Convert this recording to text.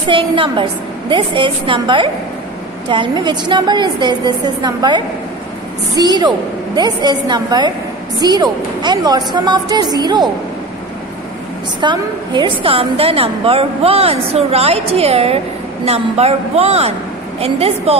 Saying numbers. This is number, tell me which number is this? This is number 0. This is number 0. And what's come after 0? Here's come the number 1. So right here, number 1 in this box.